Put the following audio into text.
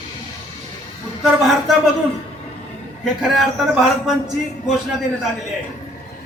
उत्तर भारतामधून हे खऱ्या अर्थानं भारत बंदची घोषणा देण्यात आलेली आहे.